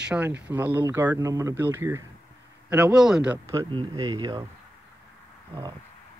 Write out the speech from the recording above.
Shine for my little garden I'm going to build here. And I will end up putting a